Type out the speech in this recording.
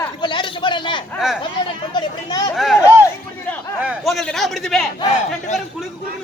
இப்ப லேட்டஸ்ட் பாடு என்ன? தமிழ்நாடு பண்பாடு எப்படின்னா, உங்களுக்கு நான் முடிஞ்சுமே. ரெண்டு பேரும் குலுக்கு குலுக்கு.